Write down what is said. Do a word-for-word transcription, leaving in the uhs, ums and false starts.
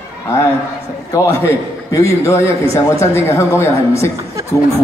唉，各位表演唔到啊，因為其實我真正嘅香港人係唔識功夫。